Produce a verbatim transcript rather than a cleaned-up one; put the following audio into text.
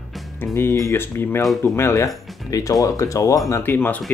Ini U S B male to male ya, dari cowok ke cowok, nanti masukin.